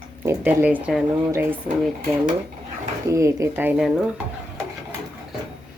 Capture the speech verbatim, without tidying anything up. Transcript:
నిద్ర లేచినాను, రైస్ పెట్టినాను, టీ అయితే తాగినాను.